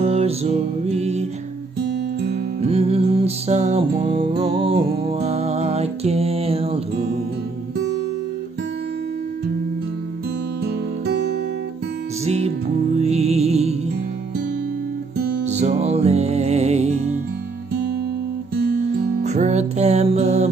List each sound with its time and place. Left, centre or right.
0.0 s music: right
1.8 s music: right
2.6 s music: right
10.6 s music: right
12.3 s music: right
15.4 s music: right
19.2 s music: right